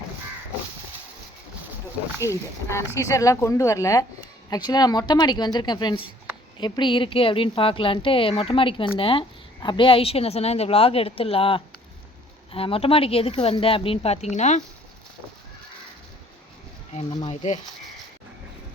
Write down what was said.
இது நான் சீசர்லாம் கொண்டு வரல. ஆக்சுவலாக நான் மொட்டை மாடிக்கு வந்திருக்கேன் ஃப்ரெண்ட்ஸ். எப்படி இருக்குது அப்படின்னு பார்க்கலான்ட்டு மொட்டை மாடிக்கு வந்தேன். அப்படியே ஐஷு என்ன சொன்னால், இந்த vlog எடுத்துடலாம். மொட்டை மாடிக்கு எதுக்கு வந்தேன் அப்படின்னு பார்த்தீங்கன்னா, என்னம்மா இது?